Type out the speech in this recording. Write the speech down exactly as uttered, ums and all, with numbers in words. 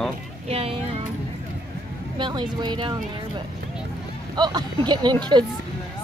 Yeah, I am. Bentley's way down there, but... Oh, I'm getting in kids.